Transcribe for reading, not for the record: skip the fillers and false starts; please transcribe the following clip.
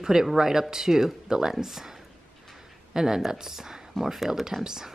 Put it right up to the lens. And then that's more failed attempts.